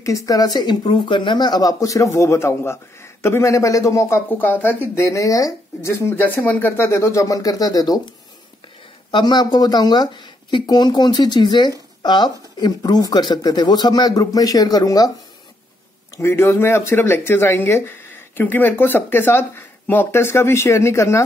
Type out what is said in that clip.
किस तरह से इंप्रूव करना है, मैं अब आपको सिर्फ वो बताऊंगा। तभी मैंने पहले दो मॉक आपको कहा था कि देने हैं, जिस जैसे मन करता है दे दो, जब मन करता है दे दो। अब मैं आपको बताऊंगा कि कौन कौन सी चीजें आप इंप्रूव कर सकते थे, वो सब मैं ग्रुप में शेयर करूंगा। वीडियोस में अब सिर्फ लेक्चर्स आएंगे, क्योंकि मेरे को सबके साथ मॉक टेस्ट का भी शेयर नहीं करना।